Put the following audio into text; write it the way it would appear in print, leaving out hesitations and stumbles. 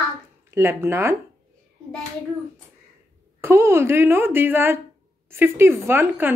Lebanon. Beirut. Cool. Do you know these are 51